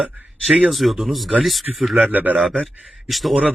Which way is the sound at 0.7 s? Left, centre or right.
Centre.